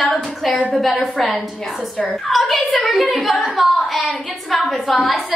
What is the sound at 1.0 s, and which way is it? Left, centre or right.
A woman's voice, centre.